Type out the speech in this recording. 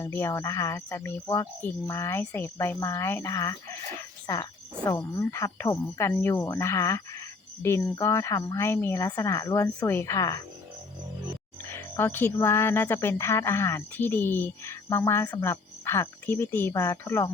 เดียวนะคะ จะมีพวกกิ่งไม้เศษใบไม้นะคะ สะสมทับถมกันอยู่นะคะ ดินก็ทำให้มีลักษณะร่วนซุยค่ะ ก็คิดว่าน่าจะเป็นธาตุอาหารที่ดีมากๆสำหรับผักที่พี่ตีมาทดลอง